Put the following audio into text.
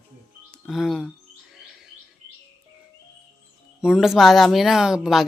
हां, म्हणूनच मग आज आम्ही ना बाग.